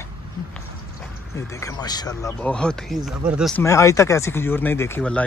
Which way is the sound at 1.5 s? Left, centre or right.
Centre.